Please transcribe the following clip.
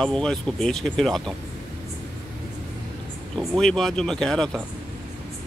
होगा, इसको बेच के फिर आता हूँ। तो वही बात जो मैं कह रहा था।